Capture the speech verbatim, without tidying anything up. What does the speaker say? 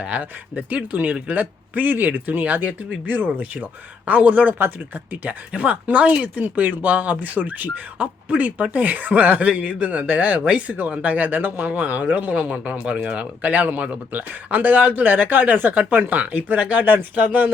இந்த தீட்டு துணி இருக்குல்ல, பீரியடு துணி, அதை எடுத்துகிட்டு போய் பீரோவில் வச்சிடும். நான் ஒரு தடவை பார்த்துட்டு கத்திட்டேன், எப்பா நாய் எடுத்துன்னு போயிடும்பா அப்படி சொல்லிச்சு. அப்படிப்பட்ட இது அந்த வயசுக்கு வந்தாங்க. அதெல்லாம் பண்ணுறான், விளம்பரம் பண்ணுறான் பாருங்கள் கல்யாண மண்டபத்தில். அந்த காலத்தில் ரெக்கார்ட் டான்ஸை கட் பண்ணிட்டான். இப்போ ரெக்கார்ட் டான்ஸ் தான்.